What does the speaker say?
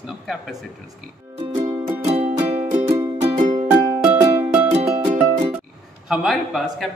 Of capacitors की। हमारे पास।